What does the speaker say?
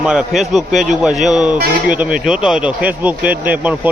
અમારા Facebook page ઉપર જે વિડીયો તમે જોતા હોય તો ફેસબુક પેજને પણ.